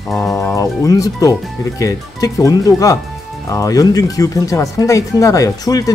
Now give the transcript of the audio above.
온습도 이렇게 특히 온도가 연중 기후 편차가 상당히 큰 나라예요. 추울 땐.